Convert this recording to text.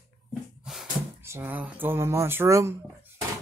So I'll go in my mom's room.